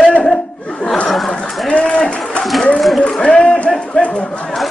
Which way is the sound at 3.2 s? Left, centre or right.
Left.